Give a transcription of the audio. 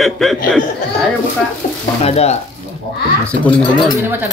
Ayo buka. Ada. Masih kuning semua.